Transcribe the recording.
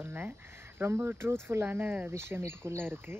சொன்னேன். ரொம்ப ட்ரூத்ஃபுல்லான விஷயம் இதுக்குள்ளே இருக்குது.